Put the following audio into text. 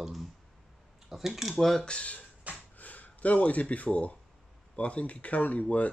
I think he works, I don't know what he did before, but I think he currently works.